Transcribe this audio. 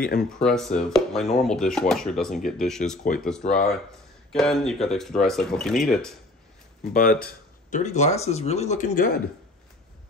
Impressive. My normal dishwasher doesn't get dishes quite this dry. Again, you've got the extra dry cycle if you need it, but dirty glass is really looking good.